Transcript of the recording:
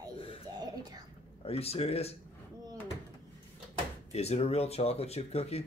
Are you serious? Is it a real chocolate chip cookie?